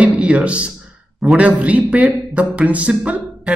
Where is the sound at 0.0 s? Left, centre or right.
Centre.